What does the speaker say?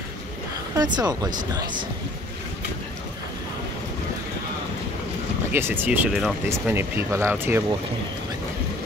That's always nice. I guess it's usually not this many people out here walking. But